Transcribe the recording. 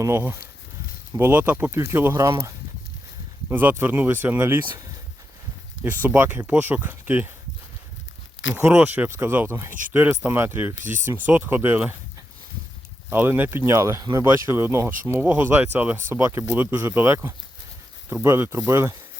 Ногу. Болота по пів кілограма. Назад вернулися на ліс. Із собаки пошук такий, ну, хороший, я б сказав, там 400 метрів, зі 700 ходили. Але не підняли. Ми бачили одного шумового зайця, але собаки були дуже далеко. Трубили, трубили.